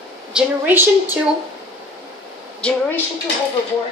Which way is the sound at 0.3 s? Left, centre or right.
Centre.